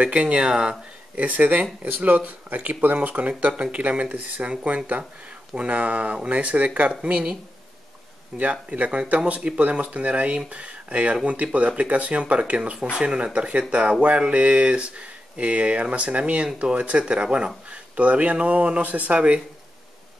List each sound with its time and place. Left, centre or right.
0.0 s speech: right
6.9 s speech: centre
8.4 s speech: right